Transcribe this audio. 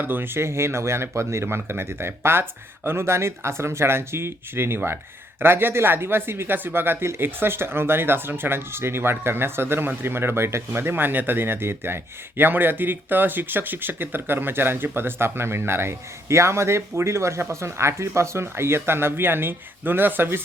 200 हे नव्याने पद निर्माण करण्यात येत आहे. 5. अनुदानित आश्रमशाळांची श्रेणीवाढ. राज्यातील आदिवासी विकास विभागातील 61 अनुदानित आश्रमशाळांची श्रेणीवाढ करण्यास सदर मंत्रिमंडळ बैठकीमध्ये मान्यता देण्यात येत आहे. यामुळे अतिरिक्त शिक्षक, शिक्षकेतर कर्मचाऱ्यांची पदस्थापना मिळणार आहे. यामध्ये पुढील वर्षापासून आठवीपासून इयत्ता नववी आणि 2026.